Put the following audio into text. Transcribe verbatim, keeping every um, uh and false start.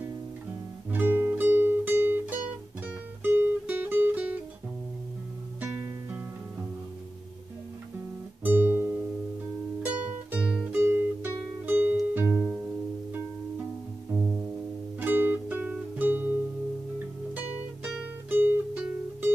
(no speech)